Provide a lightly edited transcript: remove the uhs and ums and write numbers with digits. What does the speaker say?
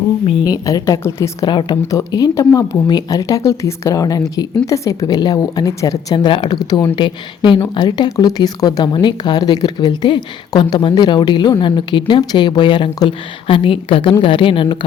భూమి అరిటాకులు తీసుకురావటంతో ఏంటమ్మా భూమి అరిటాకులు తీసుకురావడానికి ఇంతసేపు వెళ్ళావు అని శరత్చంద్ర అడుగుతూ ఉంటే, నేను అరిటాకులు తీసుకొద్దామని కారు దగ్గరికి వెళ్తే కొంతమంది రౌడీలు నన్ను కిడ్నాప్ చేయబోయారు అంకుల్ అని గగన్ గారే నన్ను.